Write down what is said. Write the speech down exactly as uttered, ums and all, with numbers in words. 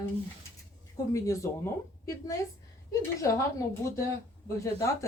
комбінезоном під низ, і дуже гарно буде виглядати.